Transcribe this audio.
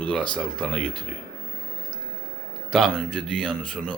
Budur hastalıklarına getiriyor. Tahminimce dünyanın sonu.